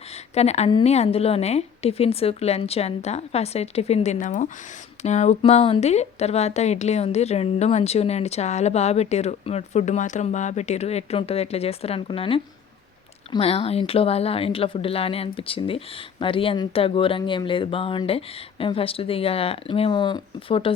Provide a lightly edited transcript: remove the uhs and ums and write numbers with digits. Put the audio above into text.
కానీ అన్నీ అందులోనే. టిఫిన్స్, లంచ్ అంతా. ఫస్ట్ అయితే టిఫిన్ తిన్నాము. ఉప్మా ఉంది, తర్వాత ఇడ్లీ ఉంది. రెండు మంచిగా ఉన్నాయండి. చాలా బాగా పెట్టారు ఫుడ్ మాత్రం బాగా పెట్టారు. ఎట్లుంటుందో ఎట్లా చేస్తారు అనుకున్నాను. మన ఇంట్లో వాళ్ళ ఇంట్లో ఫుడ్ లానే అనిపించింది. మరీ అంత ఘోరంగా ఏం లేదు, బాగుండే. మేము ఫస్ట్ దిగా మేము ఫొటోస్.